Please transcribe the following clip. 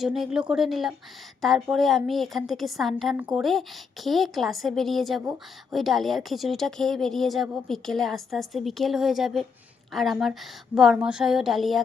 জন্য এগুলো করে নিলাম। তারপরে আমি এখান থেকে স্নান টান করে খেয়ে ক্লাসে বেরিয়ে যাব। ওই ডালিয়ার খিচুড়িটা খেয়ে বেরিয়ে যাব। বিকেলে আস্তে আস্তে বিকেল হয়ে যাবে। আর আমার বরমশাইও ডালিয়া।